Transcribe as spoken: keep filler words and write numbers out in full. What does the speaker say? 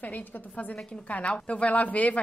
Diferente que eu tô fazendo aqui no canal. Então vai lá ver, vai.